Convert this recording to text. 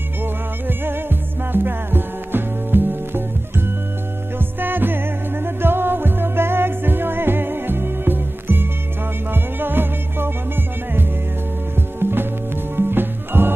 Oh, how it hurts my pride. You're standing in the door with the bags in your hand, talking about a love for another man.